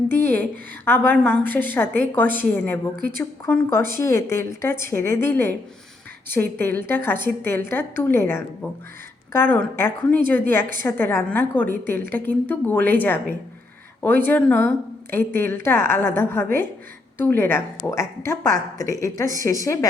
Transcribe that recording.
দিয়ে আবার মাংসের সাথে কষিয়ে নেব। কিছুক্ষণ কষিয়ে তেলটা ছেড়ে দিলে সেই তেলটা, খাসির তেলটা তুলে রাখবো, কারণ এখনই যদি একসাথে রান্না করি তেলটা কিন্তু গলে যাবে। ওই জন্য এই তেলটা আলাদাভাবে তুলে রাখবো একটা পাত্রে, এটা শেষে।